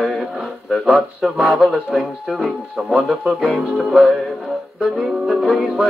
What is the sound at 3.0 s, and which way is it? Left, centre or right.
Music, centre.